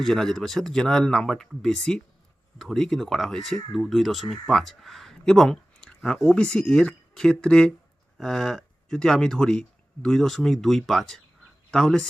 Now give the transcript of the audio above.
General যেতে পারে। সেহেতু জেনারেল নাম্বারটা একটু বেশি ধরেই কিন্তু করা হয়েছে 2.5। এবং ওবিসি এর ক্ষেত্রে যদি আমি ধরি 2.25, তাহলে।